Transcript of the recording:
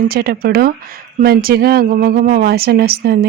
వేయించేటప్పుడు మంచిగా గుమగుమ వాసన వస్తుంది.